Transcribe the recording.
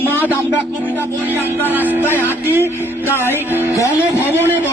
আমরা কবিতা বলি, আমরা রাস্তায় হাঁটি, তাই গণভবনে।